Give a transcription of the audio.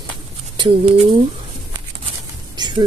2, 3.